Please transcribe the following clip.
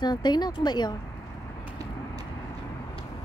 Tí nó cũng bị rồi.